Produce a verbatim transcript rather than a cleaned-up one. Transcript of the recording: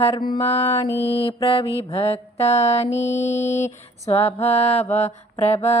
కర్మాణి ప్రవిభక్తాని స్వభావ ప్రభ.